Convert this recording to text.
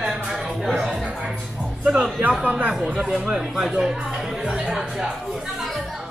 这个不要放在火这边，会很快就。